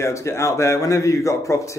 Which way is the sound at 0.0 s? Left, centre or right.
Left.